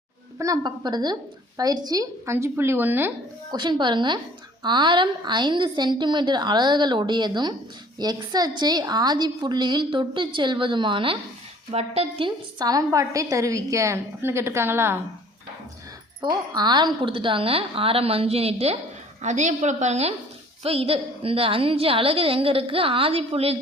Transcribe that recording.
இப்போ நான் பார்க்க போகிறது பயிற்சி 5.1. கொஷின் பாருங்கள். ஆரம் 5 சென்டிமீட்டர் அலகுகள் உடையதும் எக்ஸ் அச்சை ஆதி புள்ளியில் தொட்டு செல்வதுமான வட்டத்தின் சமன்பாட்டை தருவிக்க அப்படின்னு கேட்டிருக்காங்களா? இப்போது ஆரம் கொடுத்துட்டாங்க, ஆரம் 5 யூனிட்டு. அதே போல் பாருங்கள், இப்போ இந்த 5 அலகு எங்கே இருக்குது? ஆதி புள்ளியில்.